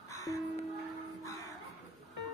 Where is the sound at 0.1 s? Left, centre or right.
Centre.